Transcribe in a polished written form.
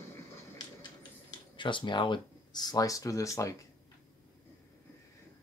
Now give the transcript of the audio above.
Trust me, I would slice through this like.